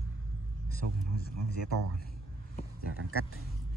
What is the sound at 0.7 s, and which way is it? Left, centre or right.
Speech, left.